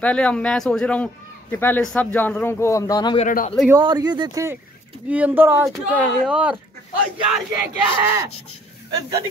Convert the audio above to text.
पहले मैं सोच रहा हूँ कि पहले सब जानवरों को हम दाना वगैरह डाल। यार ये देखें, ये अंदर आ चुका है यार। यार ये क्या है? इसका।